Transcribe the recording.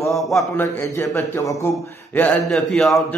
واعطونا الاعجابات تاعكم لأن فيها.